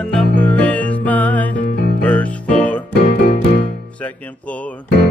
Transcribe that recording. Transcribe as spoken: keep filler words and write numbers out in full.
Number is mine. First floor, second floor.